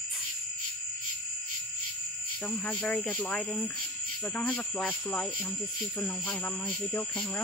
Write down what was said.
Don't have very good lighting, so I don't have a flashlight, and I'm just using the light on my video camera.